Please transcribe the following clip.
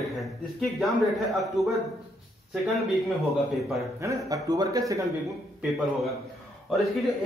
है। इसकी exam date है अक्टूबर सेकंड वीक में होगा पेपर, है ना, अक्टूबर के सेकंड वीक में पेपर होगा। और इसकी जो